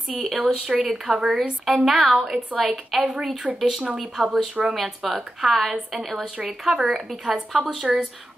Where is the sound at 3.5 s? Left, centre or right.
Right.